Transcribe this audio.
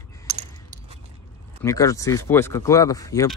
Мне кажется, из поиска кладов я